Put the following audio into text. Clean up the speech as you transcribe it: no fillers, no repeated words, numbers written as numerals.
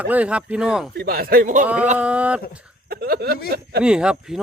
เลยครับพี่น้อง พี่บ่าใส่หม้อ นี่ครับพี่น้อง